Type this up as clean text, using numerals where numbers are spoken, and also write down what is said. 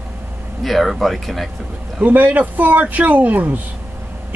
Yeah, everybody connected with them. Who made a fortunes.